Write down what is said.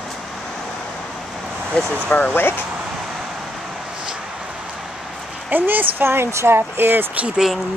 This is Berwick. And this fine chap is keeping